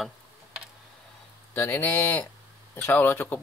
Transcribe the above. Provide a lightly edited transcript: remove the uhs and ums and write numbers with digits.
Dan ini insya Allah cukup.